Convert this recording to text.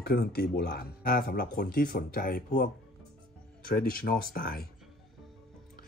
เครื่องดนตรีโบราณ ถ้าสำหรับคนที่สนใจพวก traditional style.